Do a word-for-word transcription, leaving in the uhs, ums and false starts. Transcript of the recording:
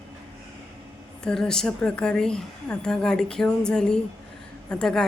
तर अशा प्रकारे आता गाडी खेळून झाली. आता गाडी.